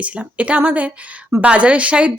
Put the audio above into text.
এটা আমাদের বাজারের সাইড।